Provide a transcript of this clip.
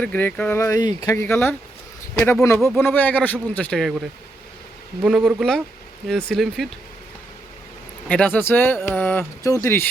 Grey colour, এই খাকি colour. এটা বোনাবো 1150 টাকা করে। বোনাবোরগুলা স্লিম ফিট। এটা আছে 34।